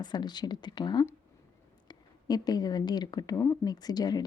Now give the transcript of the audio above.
சலிச்சு எடுத்துக்கலாம். இப்போ இது வந்து இருக்கட்டும். Mixie jar.